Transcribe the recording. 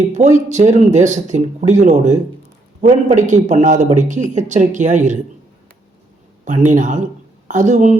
போய்ச் சேரும் தேசத்தின் குடிகளோடு உடன்படிக்கை பண்ணாதபடிக்கு எச்சரிக்கையாயிரு. பண்ணினால் அது உன்